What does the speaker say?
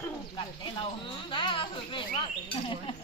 กันได้เรา ได้ถือเลขว่า